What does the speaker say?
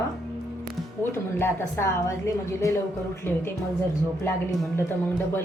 उठ म्हणलं, आता 6 वाजले, म्हणजे लय लवकर उठले होते. मग जर झोप लागली म्हणलं तर मग डबल.